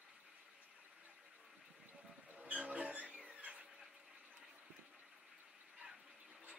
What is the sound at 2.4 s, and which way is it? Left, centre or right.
Music, right.